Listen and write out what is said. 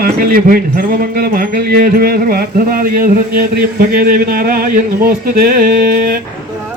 మాంగళ్య పోయింది. సర్వమంగళ మాంగళ్యే శివే సర్వార్థసాధికే శరణ్యే త్ర్యంబకే దేవి నారాయణ నమోస్తుతే.